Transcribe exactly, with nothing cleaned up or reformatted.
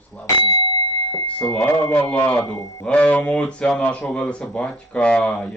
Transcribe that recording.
Славні. Слава ладу! Слава отця нашого Велеса Батька,